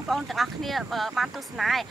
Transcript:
ប្អូនទាំងអស់គ្នាបានទស្សនា។